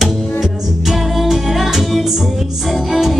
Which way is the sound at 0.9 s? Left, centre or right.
Centre.